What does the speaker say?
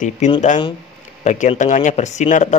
Bintang, bagian tengahnya bersinar.